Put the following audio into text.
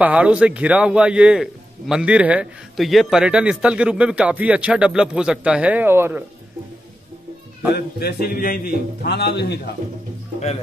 पहाड़ों से घिरा हुआ ये मंदिर है, तो ये पर्यटन स्थल के रूप में भी काफी अच्छा डेवलप हो सकता है। और तहसील भी यहीं थी, थाना भी यहीं था पहले।